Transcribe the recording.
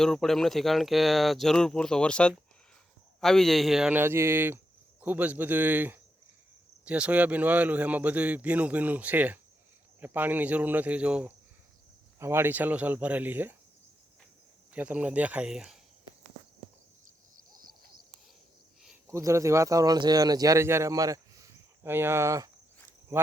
જરૂર પડે એમ નથી, કારણ કે જરૂર પૂરતો વરસાદ આવી જાય છે અને હજી ખૂબ જ બધું જે સોયાબીન વાવેલું છે એમાં બધું ભીનું ભીનું છે, એટલે પાણીની જરૂર નથી. જો આ વાડી છલોછલ ભરેલી છે જે તમને દેખાય છે. કુદરતી વાતાવરણ છે અને જ્યારે જ્યારે અમારે અહીંયા.